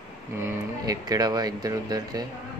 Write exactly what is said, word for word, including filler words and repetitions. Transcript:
اک کیہڑا وا ایدھر اودھر تے۔